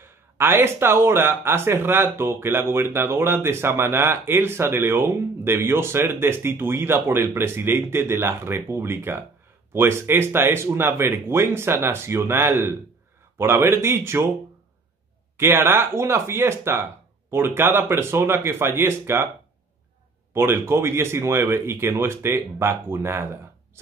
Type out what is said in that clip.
A esta hora, hace rato que la gobernadora de Samaná, Elsa de León, debió ser destituida por el presidente de la República, pues esta es una vergüenza nacional por haber dicho que hará una fiesta por cada persona que fallezca por el COVID-19 y que no esté vacunada.